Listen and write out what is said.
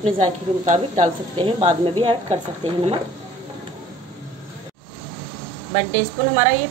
अपने जायके के मुताबिक डाल सकते हैं, बाद में भी ऐड कर सकते हैं नमक। 1 टीस्पून हमारा ये।